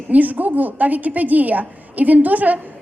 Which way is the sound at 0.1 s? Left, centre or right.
Right.